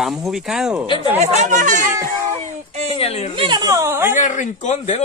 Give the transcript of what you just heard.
Estamos ubicados. Estamos en el rincón de